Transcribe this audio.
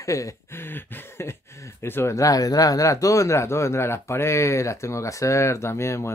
Eso vendrá, vendrá, vendrá. Todo vendrá, todo vendrá. Las paredes las tengo que hacer también. Bueno.